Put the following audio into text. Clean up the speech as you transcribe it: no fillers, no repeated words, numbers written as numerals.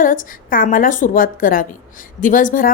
कामाला सुरुवात करावी. दिवसभरा.